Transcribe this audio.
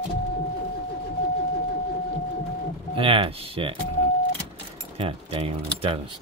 Ah, shit. God damn, it doesn't.